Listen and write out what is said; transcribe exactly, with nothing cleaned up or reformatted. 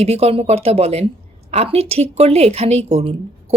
DB কর্মকর্তা বলেন, আপনি ঠিক করলে এখানেই করুন।